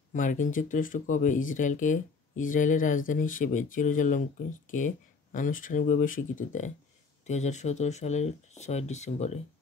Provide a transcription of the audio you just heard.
মার্কিন যুক্তরাষ্ট্র কবে ইসরায়েলের রাজধানী হিসেবে জেরুজালেমকে আনুষ্ঠানিকভাবে স্বীকৃতি দেয়? 2017 সালের 6 ডিসেম্বরে।